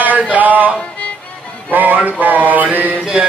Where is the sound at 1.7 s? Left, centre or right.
Right.